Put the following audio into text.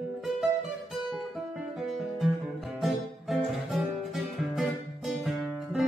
(no speech)